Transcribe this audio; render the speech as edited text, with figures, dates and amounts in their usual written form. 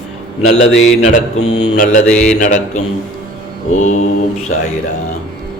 நல்லதே நடக்கும், நல்லதே நடக்கும். ஓம் சாய்ராம்.